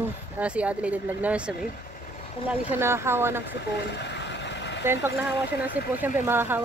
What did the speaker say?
Si Adelaide nag-nursery. So, lagi siya nahahawa ng sipon. Then, pag nahawa siya ng sipon, syempre mahahawa.